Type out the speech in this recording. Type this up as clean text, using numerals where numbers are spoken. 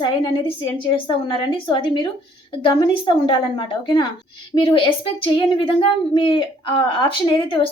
Sign అనేది send చేస్తూ ఉన్నారండి. సో అది మీరు గమనిస్తూ ఉండాలన్నమాట. ఓకేనా? మీరు ఎక్స్పెక్ట్ చేయని విధంగా మీ ఆప్షన్ ఏదైతే